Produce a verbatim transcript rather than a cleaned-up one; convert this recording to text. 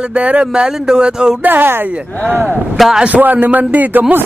Dheere maalin dhoweed ou dhahaaya Daacish waa niman dhiigga.